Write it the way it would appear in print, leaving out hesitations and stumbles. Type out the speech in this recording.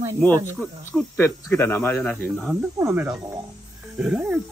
もう作ってつけた名前じゃないし、なんだこのメダカは。えらい。